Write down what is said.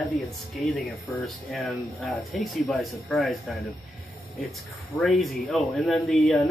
Heavy and scathing at first, and takes you by surprise, kind of. It's crazy. Oh, and then the